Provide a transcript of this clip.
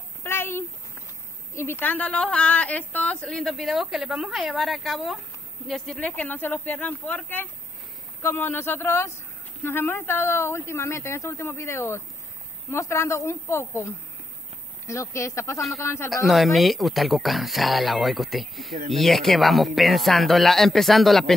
Play, invitándolos a estos lindos videos que les vamos a llevar a cabo. Decirles que no se los pierdan porque como nosotros nos hemos estado últimamente en estos últimos videos mostrando un poco lo que está pasando con El Salvador. Noemí, usted algo cansada la oigo usted. Y es que vamos pensando, empezando la